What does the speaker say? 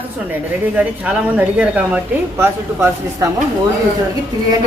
ఉన్నాయండి రెడీగా. చాలా మంది అడిగారు కాబట్టి parcel to parcel ఇస్తాము. ఓన్లీ వచ్చేసరికి 300.